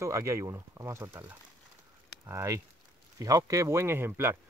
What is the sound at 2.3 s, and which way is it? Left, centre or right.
Speech, right.